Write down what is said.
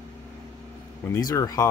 When these are hot,